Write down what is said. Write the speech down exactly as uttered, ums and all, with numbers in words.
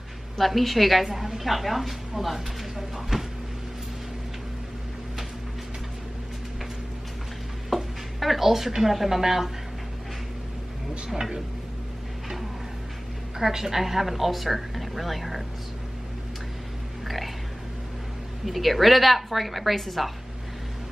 Let me show you guys. I have a countdown. Hold on. Where's my phone? I have an ulcer coming up in my mouth. That's not good. Correction, I have an ulcer and it really hurts. Okay. Need to get rid of that before I get my braces off.